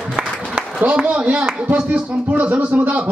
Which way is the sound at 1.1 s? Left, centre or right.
Right.